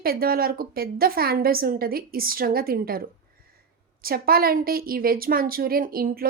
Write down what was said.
పెద్దవాళ్ళ వరకు పెద్ద ఫ్యాన్ బేస్ ఉంటుంది, ఇష్టంగా తింటారు. చెప్పాలంటే ఈ వెజ్ మంచూరియన్ ఇంట్లో.